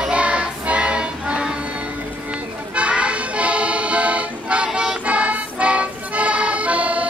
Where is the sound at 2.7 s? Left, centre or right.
Right.